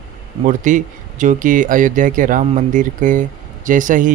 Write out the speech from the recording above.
मूर्ति, जो कि अयोध्या के राम मंदिर के जैसा ही।